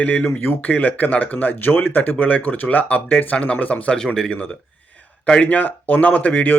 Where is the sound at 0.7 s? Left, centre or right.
Left.